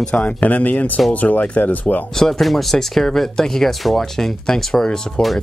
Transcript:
Time. And then the insoles are like that as well. So that pretty much takes care of it. Thank you guys for watching. Thanks for all your support.